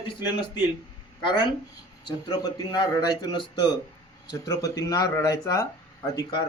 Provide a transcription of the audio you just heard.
दिसले नसतील, कारण छत्रपतींना रडायचं नसतं, छत्रपतींना रडायचा अधिकार.